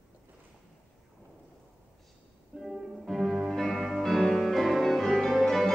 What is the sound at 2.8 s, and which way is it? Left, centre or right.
Music, centre.